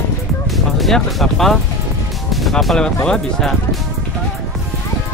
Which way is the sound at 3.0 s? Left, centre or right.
Centre.